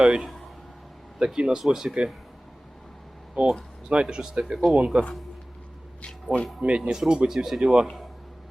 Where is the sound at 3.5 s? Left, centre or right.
Right.